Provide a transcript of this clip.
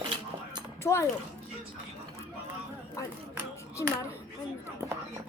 좋아요. 아, 죽지 마라.